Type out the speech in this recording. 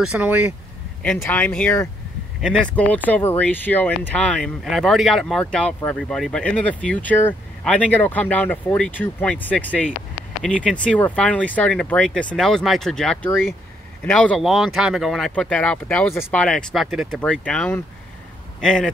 Personally, in time here, in this gold silver ratio in time, and I've already got it marked out for everybody, but into the future, I think it'll come down to 42.68. And you can see we're finally starting to break this, and that was my trajectory. And that was a long time ago when I put that out, but that was the spot I expected it to break down. And